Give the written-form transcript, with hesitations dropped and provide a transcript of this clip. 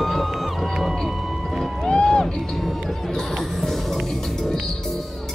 Funky, funky device.